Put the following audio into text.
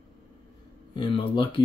And my lucky